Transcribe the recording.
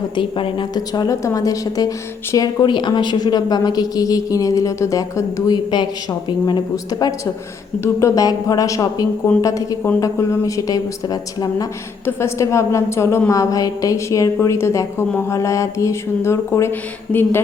হতেই পারে না। তো চলো তোমাদের সাথে শেয়ার করি আমার শ্বশুর আব্বা আমাকে কী কী কিনে দিল। তো দেখো দুই ব্যাগ শপিং, মানে বুঝতে পারছো, দুটো ব্যাগ ভরা শপিং, কোনটা থেকে কোনটা খুলবো আমি সেটাই বুঝতে পারছিলাম না। তো ফার্স্টে ভাবলাম চলো মা ভাইয়েরটাই শেয়ার করি। তো দেখো মহালয়া দিয়ে সুন্দর করে দিনটা।